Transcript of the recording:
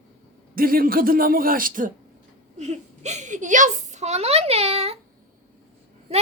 Dilin gıdına mı kaçtı? Ya sana ne?